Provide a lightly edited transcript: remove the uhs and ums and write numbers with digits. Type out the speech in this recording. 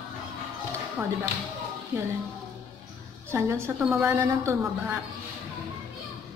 O, diba? Galing. So, hanggang sa tumaba na ng tumaba.